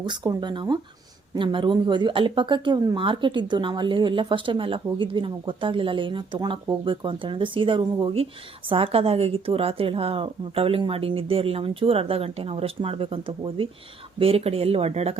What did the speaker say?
ಮುಗಿಸ್ಕೊಂಡು ನಾವು ನಮ್ಮ ರೂಮಿಗೆ ಹೋದ್ವಿ. ಅಲ್ಲಿ ಪಕ್ಕಕ್ಕೆ ಒಂದು ಮಾರ್ಕೆಟ್ ಇದ್ದು, ನಾವು ಅಲ್ಲಿ ಎಲ್ಲ ಫಸ್ಟ್ ಟೈಮ್ ಎಲ್ಲ ಹೋಗಿದ್ವಿ. ನಮಗೆ ಗೊತ್ತಾಗಲಿಲ್ಲ ಅಲ್ಲಿ ಏನೋ ತೊಗೊಳಕ್ಕೆ ಹೋಗಬೇಕು ಅಂತ ಹೇಳೋದು. ಸೀದಾ ರೂಮಿಗೆ ಹೋಗಿ ಸಾಕಾದಾಗಿತ್ತು. ರಾತ್ರಿ ಎಲ್ಲ ಟ್ರಾವೆಲಿಂಗ್ ಮಾಡಿ ನಿದ್ದೆ ಇರಲಿಲ್ಲ. ಒಂಚೂರು ಅರ್ಧ ಗಂಟೆ ನಾವು ರೆಸ್ಟ್ ಮಾಡಬೇಕಂತ ಹೋದ್ವಿ. ಬೇರೆ ಕಡೆ ಎಲ್ಲೂ ಅಡ್ಡಾಡೋಕೆ.